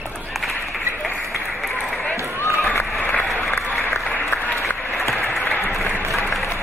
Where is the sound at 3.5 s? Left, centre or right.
Left.